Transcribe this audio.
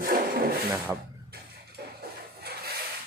นะครับ